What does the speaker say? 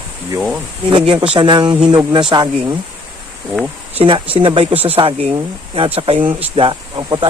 Yun. Nilagyan ko siya ng hinog na saging. Oh. Sinabay ko sa saging at saka yung isda. Ang potassium.